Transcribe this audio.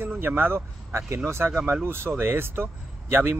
Un llamado a que no se haga mal uso de esto. Ya vimos.